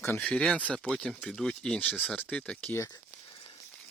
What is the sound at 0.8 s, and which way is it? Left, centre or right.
Speech, centre.